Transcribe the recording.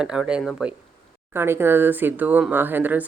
അവിടെ നിന്നും പോയി. കാണിക്കുന്നത് സിദ്ധുവും മഹേന്ദ്രൻ.